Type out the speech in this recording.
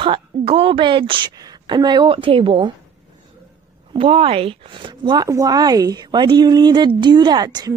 Put garbage on my art table? Why? Why? Why? Why do you need to do that to me?